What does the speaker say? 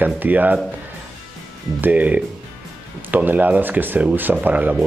Cantidad de toneladas que se usan para la